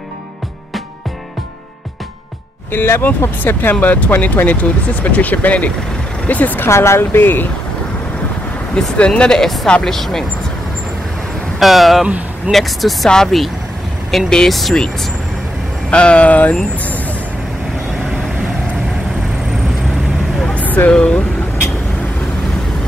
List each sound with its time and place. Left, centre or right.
2.7 s speech: left
6.7 s speech: left
8.9 s speech: centre
11.6 s speech: centre
15.9 s speech: centre
20.5 s vehicle: left